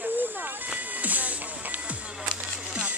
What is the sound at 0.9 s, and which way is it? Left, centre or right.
Music, right.